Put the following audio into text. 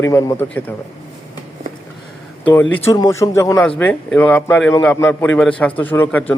পরিমাণ মতো খেতে হবে। তো লিচুর মৌসুম যখন আসবে এবং আপনার এবং আপনার পরিবারের স্বাস্থ্য সুরক্ষার জন্য।